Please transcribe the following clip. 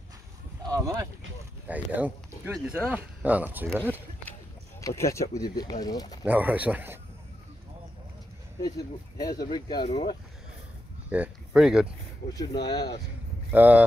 Oh, mate. How you doing? Good, yourself? Oh, not too bad. I'll catch up with you a bit later on. No worries, mate. How's the rig going, all right? Yeah, pretty good. Or shouldn't I ask?